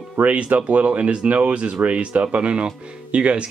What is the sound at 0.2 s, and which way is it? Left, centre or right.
Speech, right.